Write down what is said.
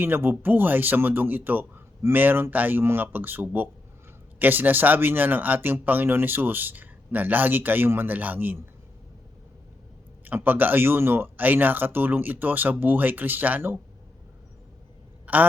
Nabubuhay sa mundong ito, meron tayong mga pagsubok. Kaya sinasabi niya ng ating Panginoon Hesus na lagi kayong manalangin. Ang pag-aayuno ay nakatulong ito sa buhay Kristiyano.